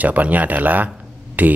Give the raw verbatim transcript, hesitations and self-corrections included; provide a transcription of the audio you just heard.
Jawabannya adalah D.